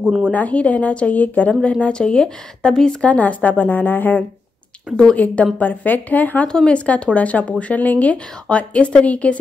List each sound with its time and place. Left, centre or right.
0.3 s a woman's voice: left
1.6 s a woman's voice: left
3.0 s speech: left
6.4 s a woman's voice: centre